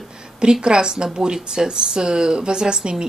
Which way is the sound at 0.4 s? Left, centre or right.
Right.